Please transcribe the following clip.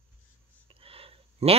Now.